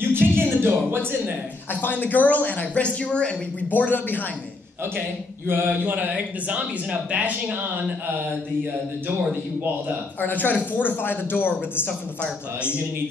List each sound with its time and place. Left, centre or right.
0.1 s music: right
1.7 s speech: left
3.7 s speech: left
5.7 s speech: right
10.2 s speech: left